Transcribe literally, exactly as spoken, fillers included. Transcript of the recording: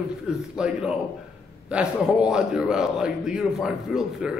It's like, you know, that's the whole idea about like the unified field theory.